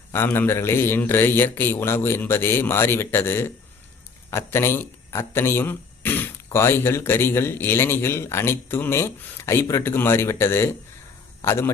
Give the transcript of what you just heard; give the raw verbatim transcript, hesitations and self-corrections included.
ஆம் நண்பர்களே, இன்று இயற்கை உணவு என்பதே மாறிவிட்டது. அத்தனை அத்தனையும் காய்கள், கறிகள், இளநிகள் அனைத்துமே ஹைபிரிட்டுக்கு மாறிவிட்டது. அது.